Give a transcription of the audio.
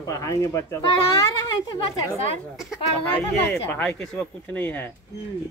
पढ़ाएंगे बच्चा को। पढ़ा रहे थे बच्चा सर, पढ़ाइए, पढ़ाई के सिवा कुछ नहीं है।